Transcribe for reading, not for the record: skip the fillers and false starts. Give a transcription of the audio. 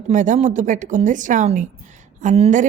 మీద ముద్దు పెట్టుకుంది శ్రావణి. అందరి.